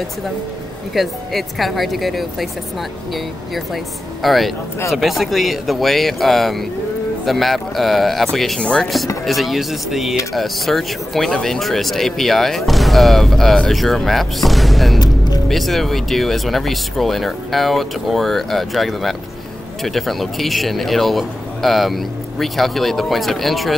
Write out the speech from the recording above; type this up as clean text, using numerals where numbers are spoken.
To them, because it's kind of hard to go to a place that's not near your place. All right. So basically, the way the map application works is it uses the search point of interest API of Azure Maps. And basically what we do is whenever you scroll in or out or drag the map to a different location, it'll recalculate the points of interest.